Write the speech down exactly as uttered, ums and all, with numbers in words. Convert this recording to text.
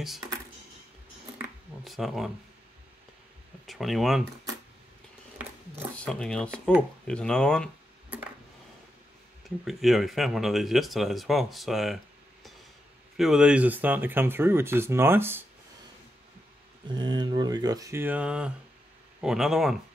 What's that one? twenty-one. Something else. Oh, here's another one. I think we, yeah, we found one of these yesterday as well. So a few of these are starting to come through, which is nice. And what do we got here? Oh, another one.